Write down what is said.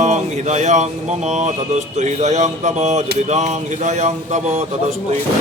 হৃদয়ং মম তদস্তু হৃদয়ং তব, যদিদং হৃদয়ং তব তদস্তু।